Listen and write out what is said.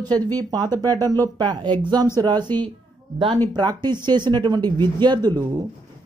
చదివి పాత ప్యాటర్న్లో ఎగ్జామ్స్ రాసి దాన్ని ప్రాక్టీస్ చేసినటువంటి విద్యార్థులు.